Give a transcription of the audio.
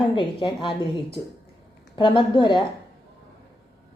കഴിക്കാൻ ആഗ്രഹിച്ചു. പ്രമദ്വര.